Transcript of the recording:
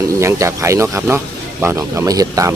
หยังจากไผเนาะครับเนาะบ่าวหนองก็มาเฮ็ดตาม